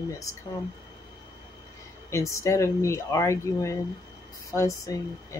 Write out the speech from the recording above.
Come, instead of me arguing, fussing, and